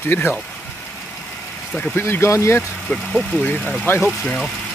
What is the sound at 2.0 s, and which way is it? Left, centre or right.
Speech, left.